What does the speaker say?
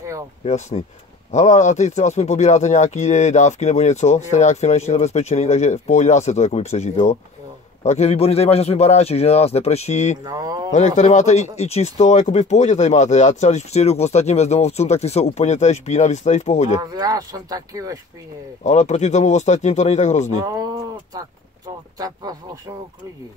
Jo. Jasný. Hele, a ty třeba aspoň pobíráte nějaký dávky nebo něco, jste nějak finančně zabezpečený, takže v pohodě dá se to jakoby přežít, jo? Jo. Tak je výborný, tady máš aspoň baráček, že na nás neprší. No. Ale jak tady máte i čisto, jakoby v pohodě tady máte. Já třeba když přijedu k ostatním bezdomovcům, tak ty jsou úplně té špína, vy jste tady v pohodě. A já jsem taky ve špíně. Ale proti tomu ostatním to není tak hrozný. No, tak to teprve 8 uklidí.